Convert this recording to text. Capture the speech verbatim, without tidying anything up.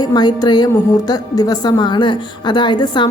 മൈത്രേയ മുഹൂർത്ത ദിവസമാണ്. അതായത്.